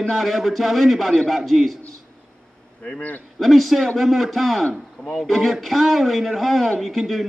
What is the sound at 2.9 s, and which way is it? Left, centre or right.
Speech, left.